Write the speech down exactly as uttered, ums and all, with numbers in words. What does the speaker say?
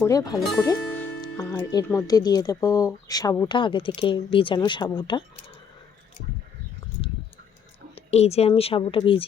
করে ভালো করে। আর এর মধ্যে দিয়ে দেবো সাবুটা, আগে থেকে ভিজানো সাবুটা। এই যে আমি সাবুটা ভিজিয়ে।